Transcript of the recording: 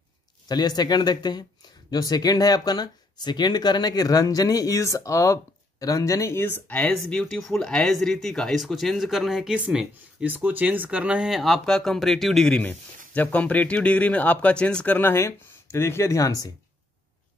चलिए सेकंड देखते हैं। जो सेकंड है आपका ना, सेकंड करना कि Ranjani is as beautiful as Ritika. इसको चेंज करना है किस में, इसको चेंज करना है आपका कंपैरेटिव डिग्री में। जब कंपैरेटिव डिग्री में आपका चेंज करना है तो देखिए ध्यान से।